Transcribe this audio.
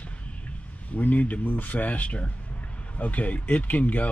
We need to move faster. Okay, it can go.